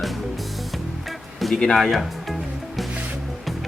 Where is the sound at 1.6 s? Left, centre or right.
Centre.